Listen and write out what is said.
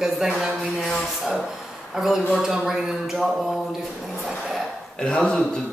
Because they know me now, so I really worked on bringing in a drop ball and different things like that. And how's the